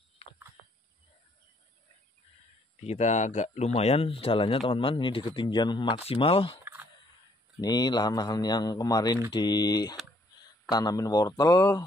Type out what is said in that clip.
Kita agak lumayan jalannya teman-teman. Ini di ketinggian maksimal. Ini lahan-lahan yang kemarin ditanamin wortel.